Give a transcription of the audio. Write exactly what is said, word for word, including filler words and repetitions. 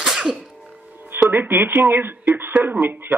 So the teaching is itself mithya.